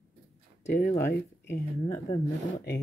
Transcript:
Daily life in the Middle Ages.